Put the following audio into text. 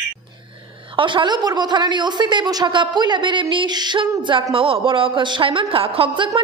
Osalo Purbo thanani OC teibo saka puila beremni swngjakmao borok saimankha khokjakmani.